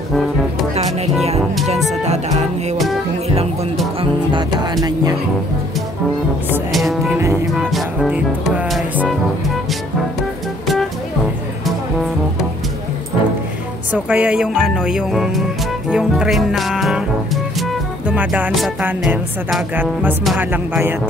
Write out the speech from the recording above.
Tunnel yan, dyan sa dadaan. Ewan ko kung ilang bundok ang dadaanan niya. So, ayan, tingnan niyo yung mga tao dito, guys. So kaya yung ano, yung train na dumadaan sa tunnel sa dagat, mas mahal ang bayad.